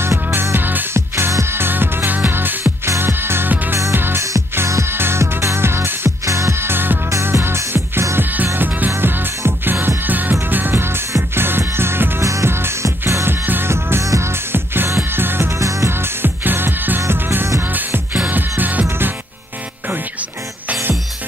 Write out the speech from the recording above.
Consciousness.